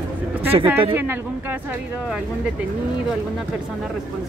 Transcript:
¿Ustedes saben si en algún caso ha habido algún detenido, alguna persona responsable?